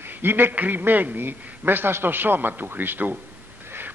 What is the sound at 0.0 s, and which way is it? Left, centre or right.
A man's voice, right.